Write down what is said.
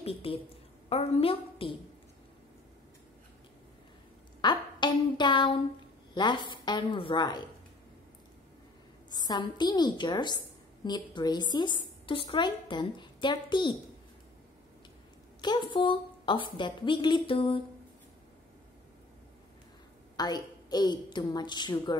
Teeth or milk teeth. Up and down, left and right. Some teenagers need braces to straighten their teeth. Careful of that wiggly tooth. I ate too much sugar.